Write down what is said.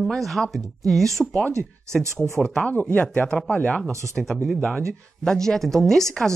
Mais rápido. E isso pode ser desconfortável e até atrapalhar na sustentabilidade da dieta. Então, nesse caso